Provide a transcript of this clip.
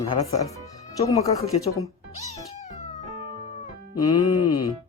알았어, 알았어. 조금만 깎을게, 조금만.